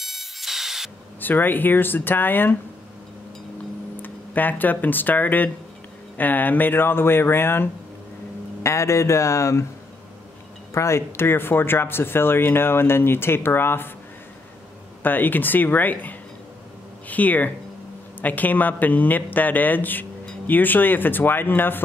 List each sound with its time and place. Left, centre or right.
0.0 s a sound: centre
1.2 s speech: left
3.9 s speech: left
8.6 s speech: left
10.7 s speech: left
15.0 s speech: left